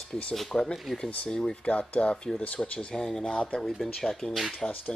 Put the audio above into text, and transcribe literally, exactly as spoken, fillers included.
Piece of equipment, you can see we've got uh, a few of the switches hanging out that we've been checking and testing.